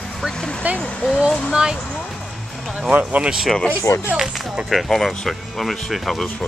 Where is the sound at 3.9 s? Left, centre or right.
Left.